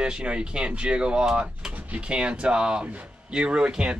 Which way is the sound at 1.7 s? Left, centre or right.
Right.